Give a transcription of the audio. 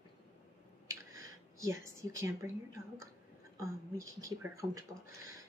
Yes, you can bring your dog. Um, we can keep her comfortable.